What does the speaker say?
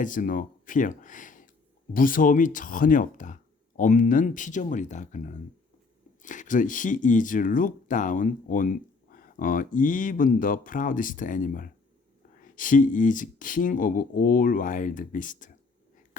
No fear. 무서움이 전혀 없다. 없는 피조물이다, 그는. 그래서 he is looked down on even the proudest animal. He is king of all wild beasts.